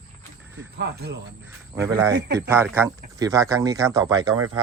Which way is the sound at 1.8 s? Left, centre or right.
Centre.